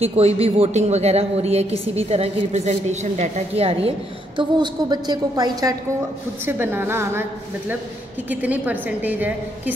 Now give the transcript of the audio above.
कि कोई भी वोटिंग वगैरह हो रही है, किसी भी तरह की रिप्रेजेंटेशन डाटा की आ रही है, तो वो उसको बच्चे को पाई चार्ट को खुद से बनाना आना, मतलब कि कितनी परसेंटेज है, किस।